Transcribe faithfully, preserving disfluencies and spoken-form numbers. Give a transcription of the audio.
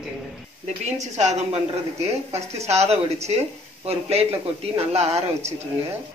இந்த பீன்ஸு சாதம் பண்ணுறதுக்கு ஃபஸ்ட்டு சாதம் வடித்து ஒரு பிளேட்டில் கொட்டி நல்லா ஆற வச்சுக்கோங்க.